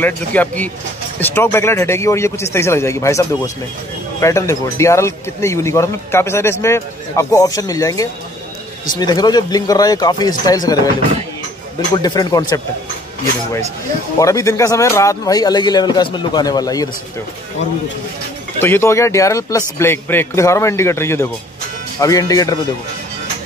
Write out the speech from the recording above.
जो कि आपकी स्टॉक बैकलाइट हटेगी और ये कुछ इस तरीके से लग जाएगी। भाई साहब देखो इसमें पैटर्न देखो, DRL कितने यूनिक, और इसमें काफ़ी सारे इसमें आपको ऑप्शन मिल जाएंगे। इसमें देख रहे हो जो ब्लिंक कर रहा है ये काफ़ी स्टाइल से करेगा, देखो बिल्कुल डिफरेंट कॉन्सेप्ट है ये देखो भाई। और अभी दिन का समय, रात में भाई अलग ही लेवल का इसमें लुक आने वाला है, ये देख सकते हो। और भी कुछ है। तो ये तो हो गया DRL plus black break. दिखा रहा हूँ मैं इंडिकेटर, ये देखो अभी इंडिकेटर पे देखो।